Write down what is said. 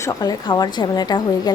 সকালে খাওয়ার ঝামেলাটা হয়ে গেল।